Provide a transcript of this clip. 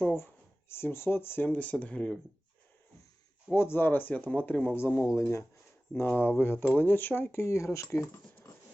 770 гривень. От зараз я там отримав замовлення на виготовлення чайки іграшки.